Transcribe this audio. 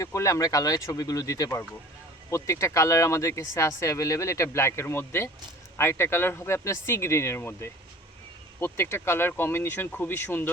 করলে আমরা কালারের ছবিগুলো দিতে পারবো। প্রত্যেকটা কালার আমাদের কাছে আছে অ্যাভেলেবেল। এটা ব্ল্যাকের মধ্যে, আরেকটা কালার হবে আপনার সি গ্রিনের মধ্যে। প্রত্যেকটা কালার কম্বিনেশন খুবই সুন্দর।